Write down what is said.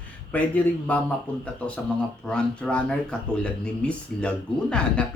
Pwede rin ba mapunta to sa mga frontrunner katulad ni Miss Laguna na